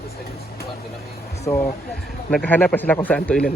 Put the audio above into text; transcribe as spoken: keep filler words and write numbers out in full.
So, naghahanap pa sila kung saan to ilalagay.